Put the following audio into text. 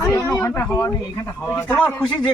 ওখানটা হাওয়া নেই, এখানটা হাওয়া। তোমার খুশি।